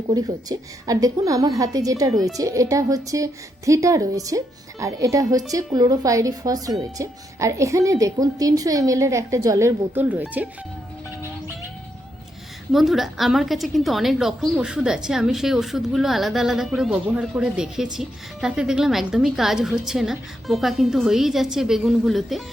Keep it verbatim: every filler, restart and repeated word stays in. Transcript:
করি হচ্ছে। আর দেখুন, আমার হাতে যেটা রয়েছে এটা হচ্ছে থিটা রয়েছে, আর এটা হচ্ছে ক্লোরোপাইরিফস রয়েছে। আর এখানে দেখুন তিনশো এমএলের একটা জলের বোতল রয়েছে। বন্ধুরা, আমার কাছে কিন্তু অনেক রকম ওষুধ আছে, আমি সেই ওষুধগুলো আলাদা আলাদা করে ব্যবহার করে দেখেছি, তাতে দেখলাম একদমই কাজ হচ্ছে না, পোকা কিন্তু হয়েই যাচ্ছে বেগুনগুলোতে।